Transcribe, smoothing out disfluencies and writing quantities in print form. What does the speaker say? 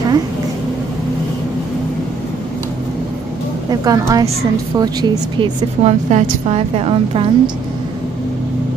Pack. They've got an Iceland 4 cheese pizza for 1.35, their own brand.